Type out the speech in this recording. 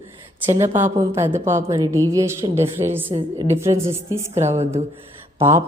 చిన్న పాపం పెద్ద పాపం అని డీవియేషన్ డిఫరెన్సెస్ తీసుకురావద్దు. పాపం.